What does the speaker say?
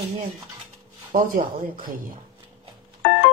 面包饺子也可以啊。